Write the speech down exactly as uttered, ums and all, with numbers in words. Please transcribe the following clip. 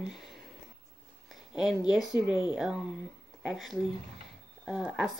And yesterday, um, actually, uh, I